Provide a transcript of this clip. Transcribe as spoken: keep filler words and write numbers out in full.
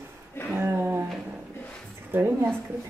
Стихотворение о скрипке.